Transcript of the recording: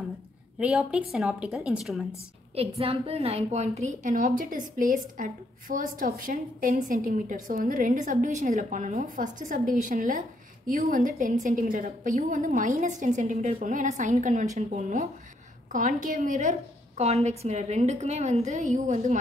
Ray Optics and Optical Instruments. Example 9.3. An object is placed at first option 10 cm. So வந்து ரெண்டு subdivision இதில் பண்ணணும். First சப்டிவிஷனில் U வந்து 10 centimetre. இப்போ U வந்து -10 centimetre போடணும், ஏன்னா சைன் கன்வென்ஷன் போடணும். Concave mirror, convex mirror ரெண்டுக்குமே வந்து யூ வந்து